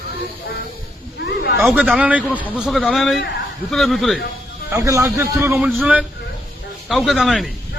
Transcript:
কাউকে জানা নেই, কোনো সদস্যকে জানা নেই, ভিতরে ভিতরে। কালকে লাস্ট ডেট ছিল নমিনেশনের, কাউকে জানায়নি।